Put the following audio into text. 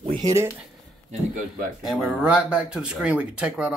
We hit it. And it goes back to And we're right back to the screen. We can take right